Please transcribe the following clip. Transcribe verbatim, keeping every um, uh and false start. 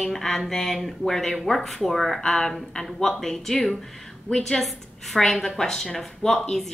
And then where they work for um, and what they do, we just frame the question of what is